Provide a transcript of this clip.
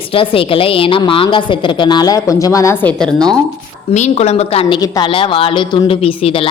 Extra சேர்க்கலை, ஏன்னா மாங்காய் சேர்த்துருக்கனால கொஞ்சமாக தான் சேர்த்துருந்தோம். மீன் குழம்புக்கு அன்றைக்கி தலை, வால், துண்டு பீஸ் இதெல்லாம்.